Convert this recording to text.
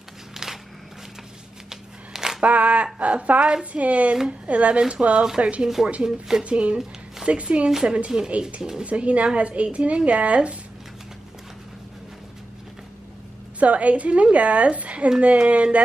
5, 10, 11, 12, 13, 14, 15, 16, 17, 18. So he now has 18 in gas. So 18 in gas, and then